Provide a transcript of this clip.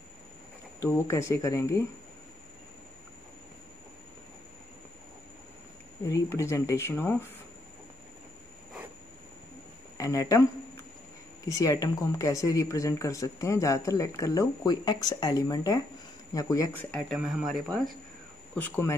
तो वो कैसे करेंगे? Representation of an atom, किसी एटम को हम कैसे रिप्रेजेंट कर सकते हैं। ज़्यादातर लेट कर लो कोई एक्स एलिमेंट है या कोई एक्स एटम है हमारे पास, उसको मैं।